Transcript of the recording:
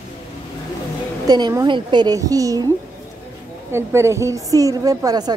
Tenemos el perejil. El perejil sirve para